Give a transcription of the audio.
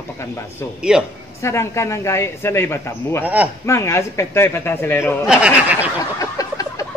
Pakan baso. Iyo. Sadangkan nan gaek se lai batambuah. Manga si Petoi patah salero.